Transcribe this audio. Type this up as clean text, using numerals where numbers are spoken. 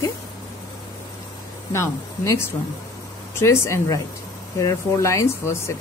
Okay. Now next one, trace and write. Here are four lines, first, second.